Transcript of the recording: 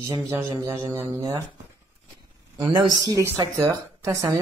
J'aime bien, j'aime bien, j'aime bien le mineur. On a aussi l'extracteur. Ça, c'est un